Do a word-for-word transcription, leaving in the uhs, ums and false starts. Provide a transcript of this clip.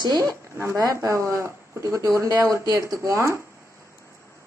நம்ம இப்போ குட்டி குட்டி உருண்டையாக உருட்டி எடுத்துக்குவோம்.